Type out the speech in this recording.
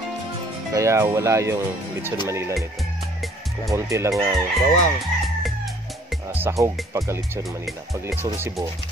Kaya wala yung lechon Manila nito. Kukunti lang ang Bawang. Sahog pagka lechon Manila. Pag lechon Cebu,